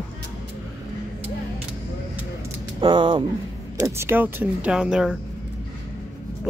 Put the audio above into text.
That skeleton down there.